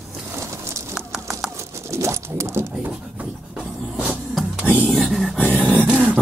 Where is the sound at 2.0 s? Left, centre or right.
Right.